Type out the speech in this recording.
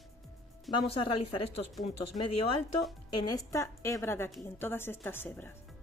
Vamos a realizar estos puntos medio alto en esta hebra de aquí, en todas estas hebras.